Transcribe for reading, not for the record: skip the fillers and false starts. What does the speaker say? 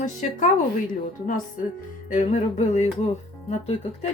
Ще кавовий льод. У нас ми робили його на той коктейль.